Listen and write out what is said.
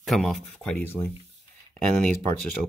come off quite easily. And then these parts just open.